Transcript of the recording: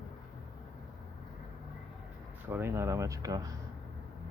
Kolejna rameczka.